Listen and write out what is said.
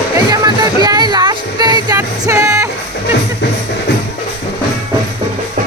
এই যে আমাদের বিয়াই লাস্টে যাচ্ছে।